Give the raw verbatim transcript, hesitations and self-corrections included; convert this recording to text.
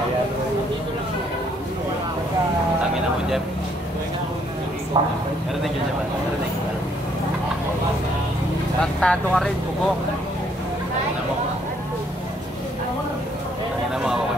Tangina mo, Jeff. Narinig yun, Jeff. Narinig. Tantado ka rin, bugok. Tangina mo. Tangina mo, ako.